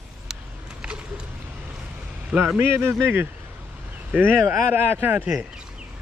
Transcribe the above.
Like me and this nigga, they have eye-to-eye contact.